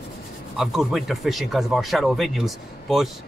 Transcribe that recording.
of good winter fishing because of our shallow venues, but